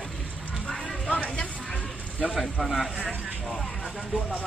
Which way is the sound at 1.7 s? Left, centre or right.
Left.